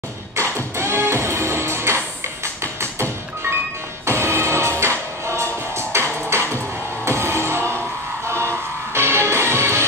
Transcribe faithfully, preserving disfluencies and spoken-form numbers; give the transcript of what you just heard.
(no speech)